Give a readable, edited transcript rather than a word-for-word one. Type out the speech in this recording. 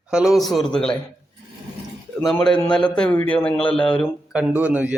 Hello സുഹൃത്തുക്കളെ, നമ്മുടെ ഇന്നലത്തെ വീഡിയോ നിങ്ങളെല്ലാവരും കണ്ടു എന്ന്.